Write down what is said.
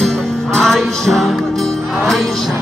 Aïcha, Aïcha.